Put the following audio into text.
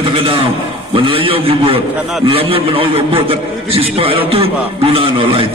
Kata ka daw, ban la ïoh ki vote, la mut ban ong ïoh vote kat 100 ïa tu, duna noh lai.